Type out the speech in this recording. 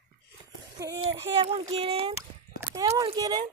Hey, I want to get in. Hey, I want to get in.